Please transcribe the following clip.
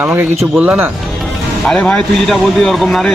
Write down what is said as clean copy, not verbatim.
আমাকে কিছু বললা না? আরে ভাই, তুই যেটা বলতি ওরকম না রে।